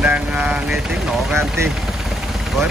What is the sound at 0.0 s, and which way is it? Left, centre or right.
Vehicle, centre.